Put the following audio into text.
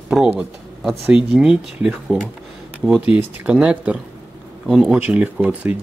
Провод отсоединить легко. Вот есть коннектор, он очень легко отсоединить.